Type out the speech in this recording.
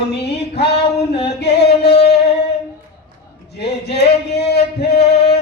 मी खाऊन गेले, जे जे येथे.